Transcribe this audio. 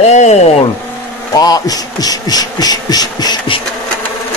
On. Ah, ish, ish, ish, ish, ish, ish, ish.